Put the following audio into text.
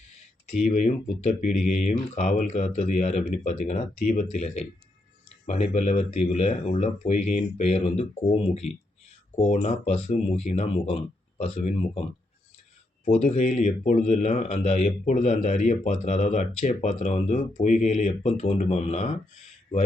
தீவையும் புத்த பீடிகையையும் காவல் காத்தது யார் அப்படின்னு பார்த்தீங்கன்னா தீபத்திலகை. மணிபல்லவ தீவில் உள்ள பொய்கையின் பெயர் வந்து கோமுகி. கோனா பசு, முகினா முகம், பசுவின் முகம். பொதுகையில் எப்பொழுதெல்லாம் எப்பொழுது அந்த அரிய பாத்திரம், அதாவது அட்சய பாத்திரம் வந்து பொய்கையில் எப்போ தோன்றுமாம்னா?